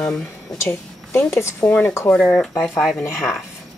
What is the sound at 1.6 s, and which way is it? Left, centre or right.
Speech, centre.